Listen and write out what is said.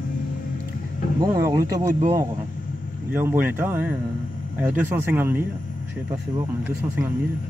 Bon, alors le tableau de bord, il est en bon état, hein, elle a 250 000, je n'ai pas fait voir, mais 250 000.